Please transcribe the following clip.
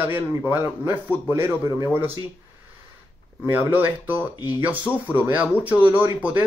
Bien, mi papá no es futbolero, pero mi abuelo sí. Me habló de esto y yo sufro, me da mucho dolor, impotencia.